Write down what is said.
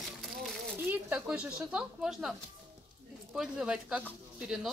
И такой же шезлонг можно использовать как перенос.